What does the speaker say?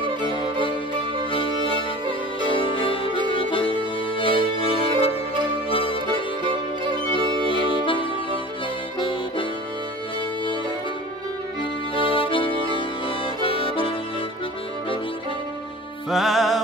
Фэ.